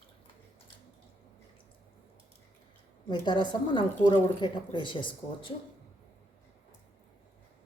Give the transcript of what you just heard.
మిగతా రసం మనం కూర ఉడికేటప్పుడు వేసేసుకోవచ్చు.